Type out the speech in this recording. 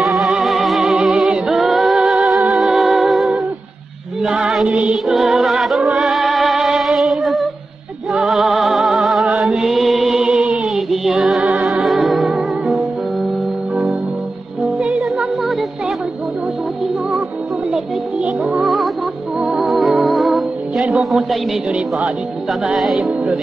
La nuit sera brève, dormez bien. C'est le moment de faire dodo gentiment pour les petits et grands enfants. Quel bon conseil, mais je n'ai pas du tout sommeil. Je vais